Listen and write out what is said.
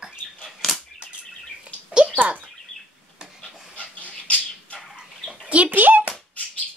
Итак, теперь.